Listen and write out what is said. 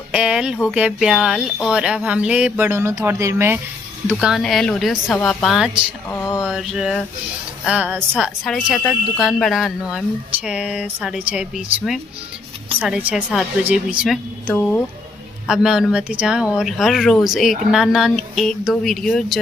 L हो गया ब्याल और अब हमले बढ़ोनो थोड़ी देर में दुकान एल हो रही हो 5:15 और 6:30 तक दुकान बढ़ानो हम 6 6:30 बीच में, 6:30 7 बजे बीच में। तो अब मैं अनुमति चाहूँ और हर रोज़ एक नान नान एक दो वीडियो।